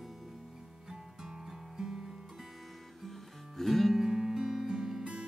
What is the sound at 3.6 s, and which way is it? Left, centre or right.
Music, centre.